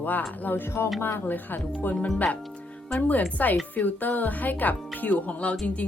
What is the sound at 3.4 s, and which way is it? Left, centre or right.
Speech, left.